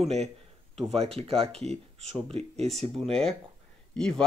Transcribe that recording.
Né? Tu vai clicar aqui sobre esse boneco e vai.